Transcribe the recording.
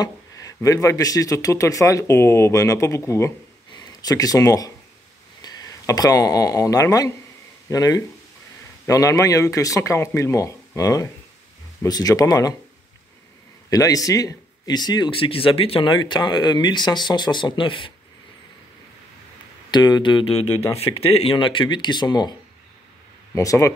Weltweit besteht Total Fall. Oh, ben, il n'y en a pas beaucoup, hein. Ceux qui sont morts. Après, en Allemagne, il y en a eu. Et en Allemagne, il n'y a eu que 140 000 morts. Ah ouais. Ben, c'est déjà pas mal, hein. Et là, ici, où c'est qu'ils habitent, il y en a eu 1569 d'infectés et il n'y en a que 8 qui sont morts. Bon, ça va.